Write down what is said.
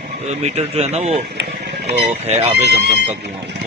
Metre जो है ना वो है आबे ज़मज़म का कुआं।